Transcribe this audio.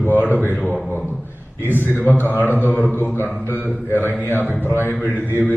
ഒരുപാട് പേര് ഓർമ്മ വന്നു. ഈ സിനിമ കാണുന്നവർക്കും കണ്ട് ഇറങ്ങിയ അഭിപ്രായം എഴുതിയവർ.